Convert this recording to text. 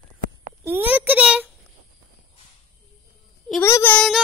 இங்க இருக்குதே. இப்படி.